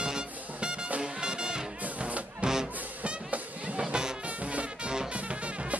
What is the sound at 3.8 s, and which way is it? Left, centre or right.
Music, centre.